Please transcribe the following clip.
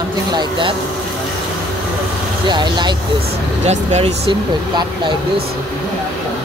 Something like that. See, I like this. Just very simple cut like this.